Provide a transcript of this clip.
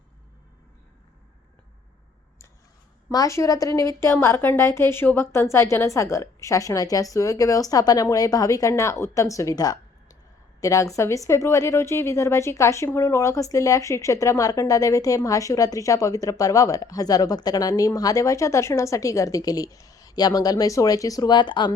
महाशिवरात्रीनिमित्त मार्कंडा येथे शिवभक्तांचा जनसागर. शासनाच्या सुयोग्य व्यवस्थापनामुळे भाविकांना उत्तम सुविधा. दिनांक 26 फेब्रुवारी रोजी विदर्भाची काशी म्हणून ओळख असलेल्या श्री क्षेत्र मार्कंडादेव येथे महाशिवरात्रीच्या पवित्र पर्वावर हजारो भक्तगणांनी महादेवाच्या दर्शनासाठी गर्दी केली. या मंगलमय सोहळ्याची सुरुवात.